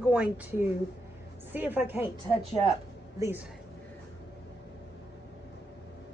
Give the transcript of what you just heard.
Going to see if I can't touch up these.